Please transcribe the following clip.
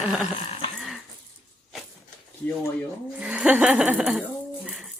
귀여워요. 귀여워요.